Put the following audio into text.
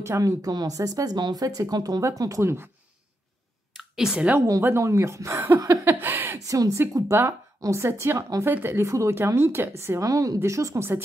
Karmiques, comment ça se passe? Ben, en fait, c'est quand on va contre nous. Et c'est là où on va dans le mur. Si on ne s'écoute pas, on s'attire. En fait, les foudres karmiques, c'est vraiment des choses qu'on s'attire.